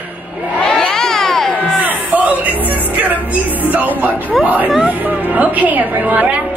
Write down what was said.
Yes! Oh, this is gonna be so much fun. Okay, everyone.